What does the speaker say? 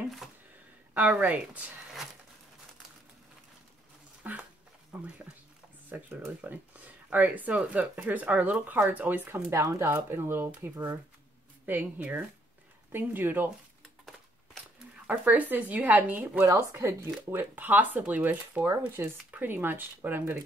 All right. Oh my gosh, this is actually really funny. All right, so here's our little cards always come bound up in a little paper thing here. Thing doodle. Our first is You Had Me. What else could you possibly wish for? Which is pretty much what I'm going to